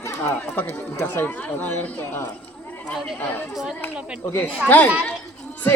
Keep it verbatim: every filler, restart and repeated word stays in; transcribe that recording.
పక్కకి ఇంకా side. Okay, stand.